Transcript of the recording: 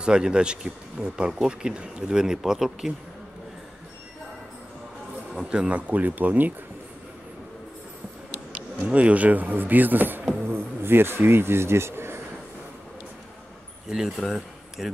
Сзади датчики парковки, двойные патрубки, антенна акулий плавник. Ну и уже в бизнес-версии, видите, здесь.